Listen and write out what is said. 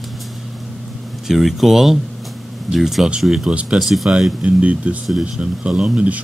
If you recall, the reflux rate was specified in the distillation column in the